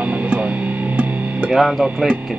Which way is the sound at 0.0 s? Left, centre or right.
Right.